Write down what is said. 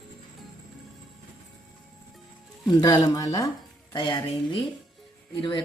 ఉండ్రాల మాల తయారైంది. 21.